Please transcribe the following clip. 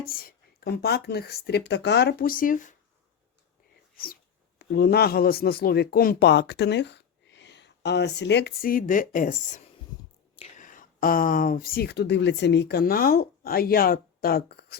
Компактних стрептокарпусів, наголос на слові компактних, селекції ДС. Всі, хто дивляться мій канал, а я так.